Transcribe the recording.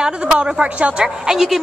Out of the Baldwin Park Shelter, and you can